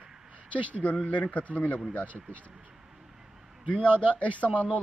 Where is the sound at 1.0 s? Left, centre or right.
Left.